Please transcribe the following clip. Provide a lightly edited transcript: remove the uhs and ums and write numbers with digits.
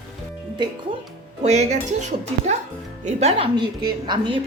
দেখুন হয়ে গেছে সবজিটা। এবার আমি একে নামিয়ে।